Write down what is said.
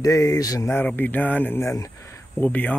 Days, and that'll be done, and then we'll be on.